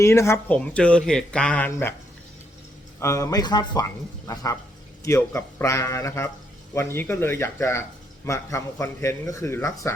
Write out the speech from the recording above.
นี้นะครับผมเจอเหตุการณ์แบบ ไม่คาดฝันนะครับ เกี่ยวกับปลานะครับ วันนี้ก็เลยอยากจะมาทำคอนเทนต์ก็คือรักษา